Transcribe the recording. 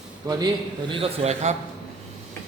ตัวนี้ก็สวยครับ